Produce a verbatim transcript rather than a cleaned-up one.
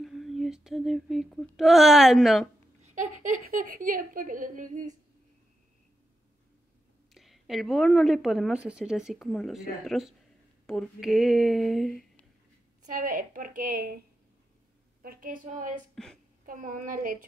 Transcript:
Ay, esta dificultad. Ah, no. Ya apaga las luces. El búho no le podemos hacer así como los otros. Porque... ¿Sabe? Porque... Porque eso es como una lechuga.